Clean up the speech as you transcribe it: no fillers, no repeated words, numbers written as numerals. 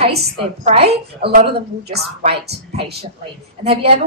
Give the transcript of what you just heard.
Chase their prey. A lot of them will just wait patiently. And have you ever